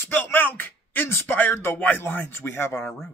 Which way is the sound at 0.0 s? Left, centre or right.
Left.